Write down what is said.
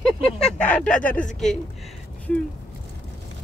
Ada aja rezeki.